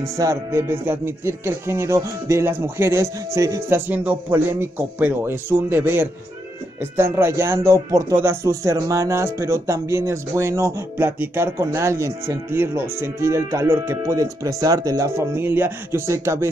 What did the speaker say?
Pensar, debes de admitir que el género de las mujeres se está haciendo polémico, pero es un deber. Están rayando por todas sus hermanas, pero también es bueno platicar con alguien, sentirlo, sentir el calor que puede expresar de la familia. Yo sé que a veces